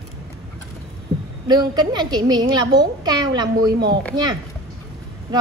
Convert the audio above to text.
Đường kính anh chị miệng là 4, cao là 11 nha.